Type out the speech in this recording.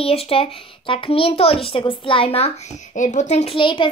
Jeszcze tak miętolić tego slajma, bo ten klej